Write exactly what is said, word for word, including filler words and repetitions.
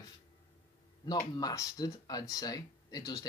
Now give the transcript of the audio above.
Not mastered, I'd say. It does take